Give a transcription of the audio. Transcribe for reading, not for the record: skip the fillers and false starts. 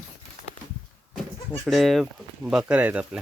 इकडे बकऱ्या आहेत आपल्या.